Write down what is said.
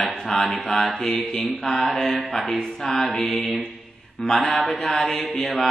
Gacchāmi pāte kiṅkārapaṭissāvi. Manāpacārī piyavā.